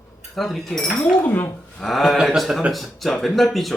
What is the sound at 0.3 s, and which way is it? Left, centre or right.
Speech, centre.